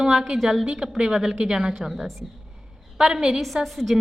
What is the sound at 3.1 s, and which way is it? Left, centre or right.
Speech, centre.